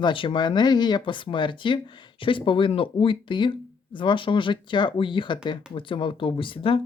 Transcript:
Значима енергія по смерті. Щось повинно уйти з вашого життя, уїхати в цьому автобусі. Да?